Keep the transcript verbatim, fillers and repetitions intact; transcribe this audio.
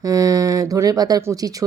ধনে পাতার কুচি।